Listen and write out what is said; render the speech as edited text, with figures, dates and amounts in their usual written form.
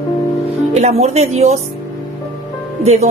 El amor de Dios, de